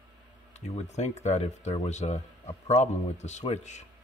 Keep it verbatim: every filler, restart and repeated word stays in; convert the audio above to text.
You would think that if there was a, a problem with the switch,